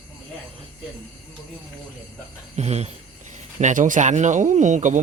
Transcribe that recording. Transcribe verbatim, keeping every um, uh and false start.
แรงเต้นบ่มีหมู่เล่นดอก อื้อหือน่าสงสารเนาะโอ้หมูกับบ่